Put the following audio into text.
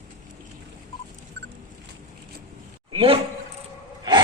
No.